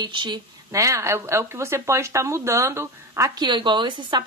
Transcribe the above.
né? É o que você pode estar mudando aqui, ó, igual esse sapato.